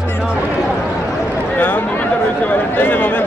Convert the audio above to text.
Un momento.